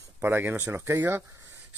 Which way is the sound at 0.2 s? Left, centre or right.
Right.